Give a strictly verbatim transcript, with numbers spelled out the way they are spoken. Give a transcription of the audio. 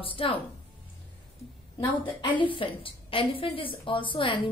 Down. Now the elephant. Elephant is also animal.